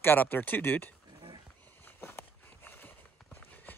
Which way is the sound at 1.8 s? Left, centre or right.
Left.